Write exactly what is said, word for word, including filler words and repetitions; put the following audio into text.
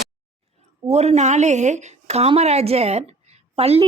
ஒரு நாள் காமராஜர் பள்ளி.